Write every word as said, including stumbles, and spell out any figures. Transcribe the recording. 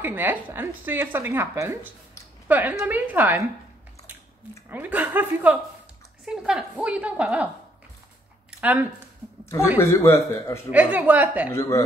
This and see if something happens. But in the meantime, have you got, have you got, it seems kind of, oh, you've done quite well. Um, is it, is it worth it? Is it worth it? Is it worth